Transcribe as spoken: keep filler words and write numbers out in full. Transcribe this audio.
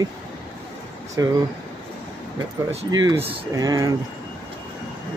So that was used and.